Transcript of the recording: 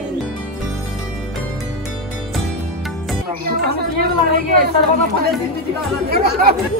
हम पिए वाला है ये सरबना।